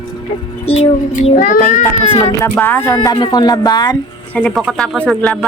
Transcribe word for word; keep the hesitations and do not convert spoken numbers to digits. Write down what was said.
You, you. Hindi pa tayo tapos maglaba. So, ang dami kong laban. So, hindi pa ako tapos naglaba.